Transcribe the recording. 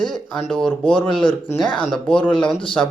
And ஒரு borewell இருக்குங்க. அந்த போர்வெல்லில் வந்து சப்.